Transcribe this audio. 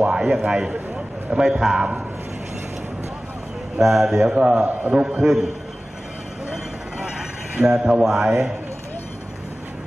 วายยังไง ไม่ถาม นะเดี๋ยวก็ลุกขึ้น นะถวาย